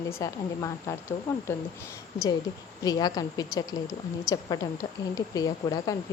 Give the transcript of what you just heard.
Sir అని మాట్లాడుతూ ఉంటుంది. జేడి ప్రియా కనిపించట్లేదు అని చెప్పడంతో ఏంటి ప్రియా కూడా.